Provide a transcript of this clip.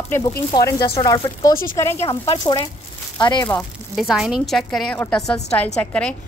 अपने booking foreign just और outfit कोशिश करें कि हम पर छोड़ें। अरे वाह, डिज़ाइनिंग चेक करें और tussle style check करें।